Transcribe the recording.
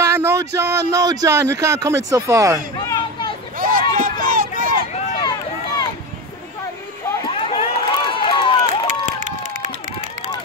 No, John, no, John, you can't commit so far.